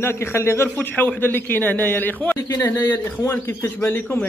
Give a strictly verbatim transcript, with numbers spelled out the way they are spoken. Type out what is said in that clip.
كيخلي غير فتحه وحده اللي كاينه هنايا الاخوان، اللي كاينه هنايا الاخوان كيف كتبان لكم.